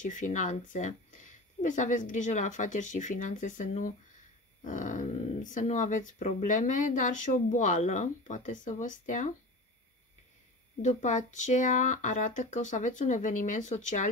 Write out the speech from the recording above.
Și finanțe. Trebuie să aveți grijă la afaceri și finanțe să nu aveți probleme, dar și o boală poate să vă stea. După aceea arată că o să aveți un eveniment social.